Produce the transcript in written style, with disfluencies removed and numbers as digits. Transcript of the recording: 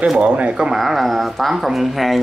Cái bộ này có mã là 802.